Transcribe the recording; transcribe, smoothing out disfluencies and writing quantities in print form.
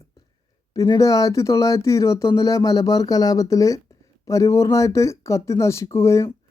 പിന്നീട് 1921 മലബാർ കലാപത്തിൽ പരിപൂർണമായിട്ട് കത്തി നശിക്കുകയും.